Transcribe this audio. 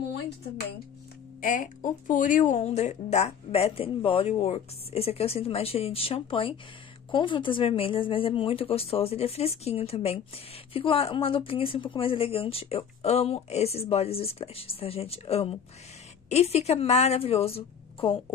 Muito também é o Pure Wonder da Bath & Body Works. Esse aqui eu sinto mais cheirinho de champanhe com frutas vermelhas, mas é muito gostoso. Ele é fresquinho também. Fica uma duplinha assim um pouco mais elegante. Eu amo esses bodies splashes, tá, gente? Amo. E fica maravilhoso com o